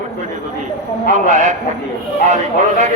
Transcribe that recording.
যদি আমরা এক থাকি আর এই ঘটনাকে।